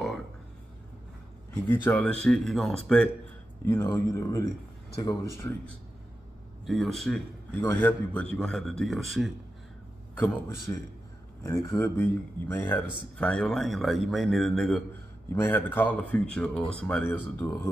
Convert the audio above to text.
Hard. He get you all that shit, he gonna expect, you know, you to really take over the streets. Do your shit. He gonna help you, but you gonna have to do your shit. Come up with shit. And it could be you may have to find your lane. Like, you may need a nigga, you may have to call a Future or somebody else to do a hook.